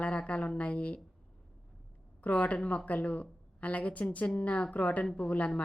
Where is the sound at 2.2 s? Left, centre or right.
Left.